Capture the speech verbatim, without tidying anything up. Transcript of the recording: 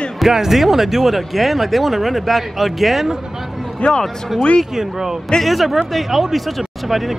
Guys, do you want to do it again? Like, they want to run it back again? Y'all tweaking, bro. It is her birthday. I would be such a bitch if I didn't.